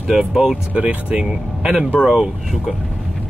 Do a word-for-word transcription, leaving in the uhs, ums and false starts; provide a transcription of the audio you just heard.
De boot richting Edinburgh zoeken.